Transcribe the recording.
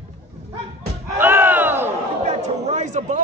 Oh! That to rise above.